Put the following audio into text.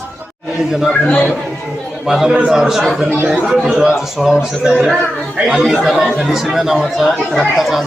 मी जनार्दन नाईक. माझा मुलगा हर्षवर्धन इंगळे, जो आज 16 वर्षाचा आहे आणि त्याला थॅलिसेमिया नावाचा एक रक्ताचा.